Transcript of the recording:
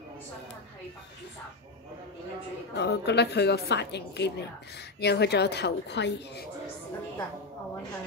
我覺得佢個髮型幾靚，然後佢仲有頭盔。等等，我揾下。